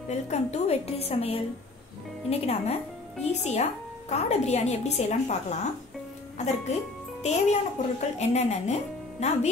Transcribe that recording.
Welcome to வெற்றி சமையல். இன்றைக்கி நாம் ஈஸியாக காடை பிரியாணி எப்படி செய்யலாம்னு பார்க்கலாம். அதற்கு தேவையான பொருட்கள் என்னென்னு நான்